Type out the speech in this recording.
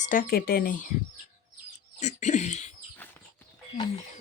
কেটে নেই।